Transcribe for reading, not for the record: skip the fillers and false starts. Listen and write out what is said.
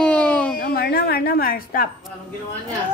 No more, no more, no more. Stop. Anong ginawa niya?